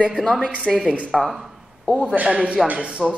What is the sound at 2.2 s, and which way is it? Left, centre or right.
Speech, right.